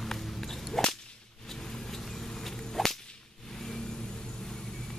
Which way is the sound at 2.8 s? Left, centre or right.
Centre.